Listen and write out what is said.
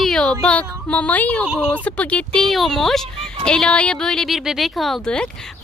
Yiyor bak, mama yiyor bu. Spagetti yiyormuş. Ela'ya böyle bir bebek aldık.